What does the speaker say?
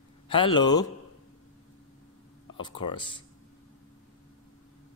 Hello. Of course.